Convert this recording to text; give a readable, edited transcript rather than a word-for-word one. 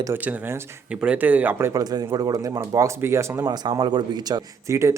అయితే వచ్చింది ఫ్రెండ్స్. ఇప్పుడైతే అప్పుడైపోలేదు ఫ్రెండ్స్, ఇంకోటి కూడా ఉంది. మన బాక్స్ బిగేస్తుంది, మన సామాన్లు కూడా బిగించారు. సీట్ అయితే.